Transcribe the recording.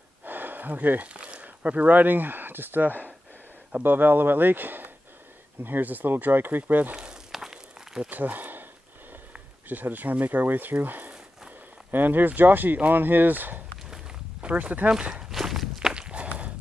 Okay, we're up here riding just above Alouette Lake, and here's this little dry creek bed that we just had to try and make our way through. And here's Joshy on his first attempt.